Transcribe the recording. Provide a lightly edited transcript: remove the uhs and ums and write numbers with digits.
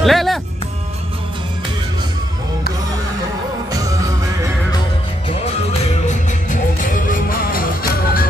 લે લે.